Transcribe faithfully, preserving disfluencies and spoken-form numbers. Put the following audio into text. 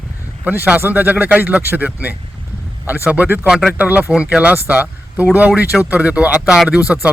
पण शासन त्याच्याकडे काहीच लक्ष देत नाही आणि संबंधित कॉन्ट्रॅक्टरला फोन केला असता तो उडवाउडीचे उत्तर देतो, आता आठ दिवसात चालू.